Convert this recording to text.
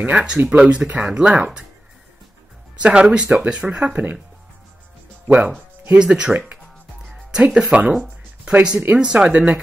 Actually blows the candle out. So how do we stop this from happening? Well, here's the trick. Take the funnel, place it inside the neck.